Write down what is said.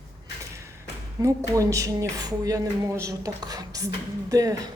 Ну, кончені, фу, я не можу так. Де?